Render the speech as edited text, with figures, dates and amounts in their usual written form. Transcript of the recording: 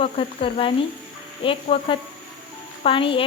વખત કરવાની. એક વખત પાણી.